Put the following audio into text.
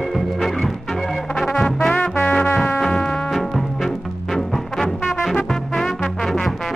(no speech)